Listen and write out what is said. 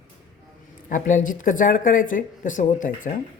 आपल्याला जितकं जाड करायचं आहे तसं ओतायचं.